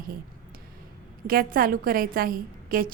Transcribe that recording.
आहे. गॅस चालू करायचा आहे. गॅसची.